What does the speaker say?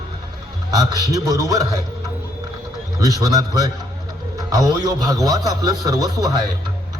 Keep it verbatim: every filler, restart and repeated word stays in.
अक्षी बरोबर आहे विश्वनाथ भट. अहो, यो भगवाच आपलं सर्वस्व आहे.